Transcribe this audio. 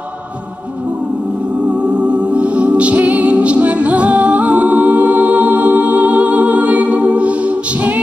Changed my mind.